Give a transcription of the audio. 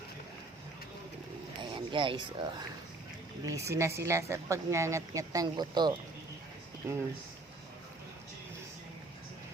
Ayan guys, oh. Busy na sila sa pagngangat-ngat ng buto.